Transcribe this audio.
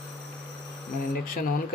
मैंने induction on.